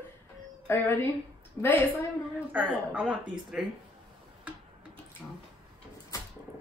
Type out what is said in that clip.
Are you ready? Babe, it's not even a real All right, I want these three. Oh.